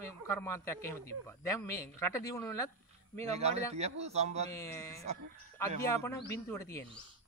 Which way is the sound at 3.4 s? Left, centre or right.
Right.